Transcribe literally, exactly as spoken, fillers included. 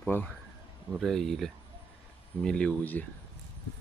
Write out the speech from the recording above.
Попал у Равиля в Мелеузе.